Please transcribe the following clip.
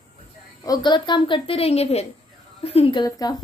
और गलत काम करते रहेंगे फिर। गलत काम।